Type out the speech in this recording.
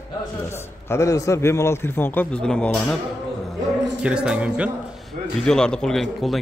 Qadrli do'stlar, bemalol telefon qilib biz bilan bog'lanib kelishlaring mumkin. Videolarni qo'ldan.